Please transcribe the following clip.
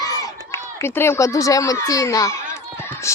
Підтримка дуже емоційна.